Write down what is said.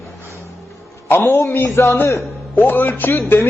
Ama o mizanı, o ölçüyü demir.